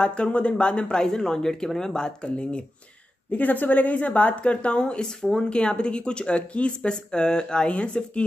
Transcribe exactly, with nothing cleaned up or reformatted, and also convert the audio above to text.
बात करूंगा, then बाद में price and launch date के बारे में बात कर लेंगे। देखिए सबसे पहले गाइस मैं बात करता हूँ इस फोन के यहाँ पे देखिए कुछ की स्पेस आई हैं, सिर्फ की।